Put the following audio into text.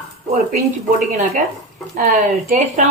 ஒரு பிஞ்சு போட்டிங்கனாக்கா டேஸ்ட்டாகவும்.